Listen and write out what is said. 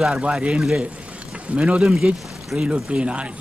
Ear ba dein ke men otemjej rej ilo pein Anij.